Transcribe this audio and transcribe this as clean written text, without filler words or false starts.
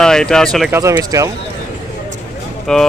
এটা আসলে কাঁচা মিষ্টি আম। তো।